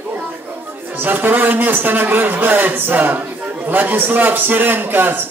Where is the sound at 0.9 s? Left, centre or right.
Right.